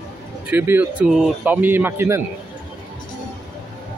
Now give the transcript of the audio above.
Tribute to Tommi Makinen.